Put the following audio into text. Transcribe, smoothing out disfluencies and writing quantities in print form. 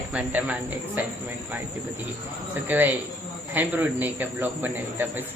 એક્સાઇટમેન્ટમાં એટલી બધી, શું કહેવાય, સાંભળ્યું જ નહીં કે બ્લોગ બનાવી. તો પછી.